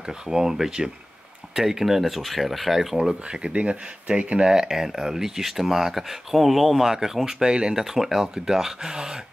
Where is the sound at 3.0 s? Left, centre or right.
Centre.